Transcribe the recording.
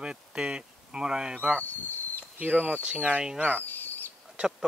べてもらえば色の違いがちょっと。